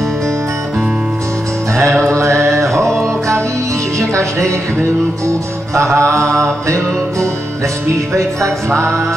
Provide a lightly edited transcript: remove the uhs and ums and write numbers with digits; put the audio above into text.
Hele, holka, víš, že každej chvilku tahá pilku, nesmíš být tak zlá.